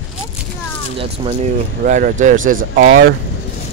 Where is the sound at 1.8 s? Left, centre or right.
Right.